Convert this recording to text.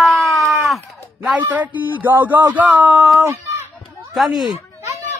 9:30, go, go, go! Kani.